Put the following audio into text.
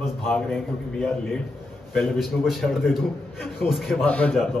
बस भाग रहे हैं क्योंकि we are late. पहले विष्णु को शर्ट दे दूं, उसके बाद मैं जाता हूँ।